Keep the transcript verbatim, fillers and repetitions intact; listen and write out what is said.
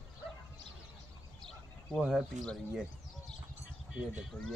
वो है पीवर, ये ये देखो ये।